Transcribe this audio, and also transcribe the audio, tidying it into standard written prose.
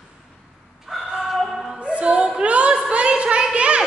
So close, buddy. Try again.